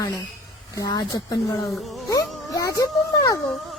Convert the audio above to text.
ആണ് രാജപ്പൻ വളവ്. രാജപ്പൻ വളവോ?